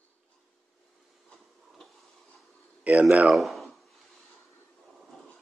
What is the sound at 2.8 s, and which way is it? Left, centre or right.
Speech, right.